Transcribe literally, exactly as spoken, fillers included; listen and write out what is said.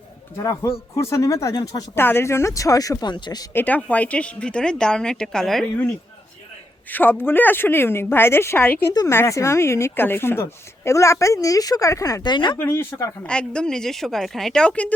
যারা হ- খুচরা নেবে তার জন্য ছয়শো। তাদের জন্য ছয়শো পঞ্চাশ। এটা হোয়াইটের ভিতরে দারুণ একটা কালার। ইউনিক। সবগুলোই আসলে ইউনিক। ভাইদের শাড়ি কিন্তু maximum unique collection. সুন্দর। এগুলো আপনাদের নিজস্ব কারখানা, তাই না? একদম নিজস্ব কারখানা। একদম নিজস্ব কারখানা। এটাও কিন্তু।